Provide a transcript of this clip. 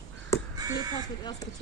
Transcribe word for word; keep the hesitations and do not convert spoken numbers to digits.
Fehlpass wird erst.